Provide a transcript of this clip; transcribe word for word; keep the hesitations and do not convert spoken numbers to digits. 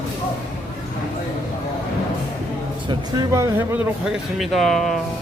자, 출발해 보도록 하겠습니다.